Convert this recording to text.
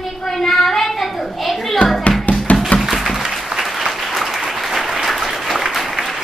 કોઈ ના આવે તો તું એકલો જાણે.